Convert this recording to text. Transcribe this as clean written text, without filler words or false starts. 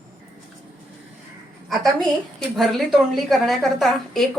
आता मी ही भरली तोंडली करण्याकरता एक